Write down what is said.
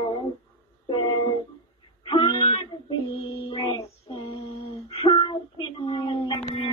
How to be How can I?